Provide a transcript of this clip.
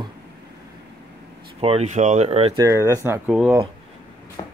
It's party fouled it right there. That's not cool at all.